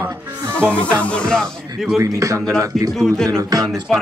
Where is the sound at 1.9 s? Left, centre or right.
Right.